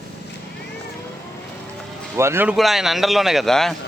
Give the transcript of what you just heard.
వరుణుడు కూడా ఆయన అండర్లోనే కదా.